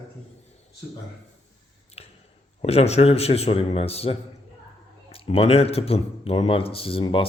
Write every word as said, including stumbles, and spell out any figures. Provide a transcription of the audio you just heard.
Süper. Hocam, şöyle bir şey sorayım ben size. Manuel tıpın normal sizin.